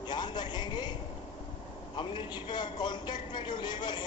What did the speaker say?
ध्यान रखेंगे। हमने जिस प्रकार कॉन्ट्रैक्ट में जो लेबर है।